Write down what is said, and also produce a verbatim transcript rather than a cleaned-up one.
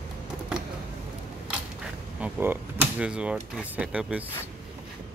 അപ്പോൾ this is what the setup is.